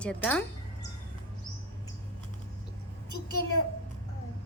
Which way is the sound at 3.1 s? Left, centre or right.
Left.